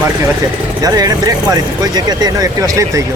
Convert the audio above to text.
માર્ગની વચ્ચે જ્યારે એણે બ્રેક મારી હતી, કોઈ જગ્યાએથી એનો એક્ટિવા સ્લીપ થઈ ગયો.